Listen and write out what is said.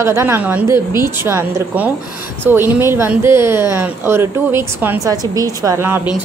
தான் நாங்கள் வந்து பீச் வந்திருக்கோம். ஸோ இனிமேல் வந்து ஒரு 2 வீக்ஸ் ஒன்ஸ் ஆச்சு பீச் வரலாம் அப்படின்னு.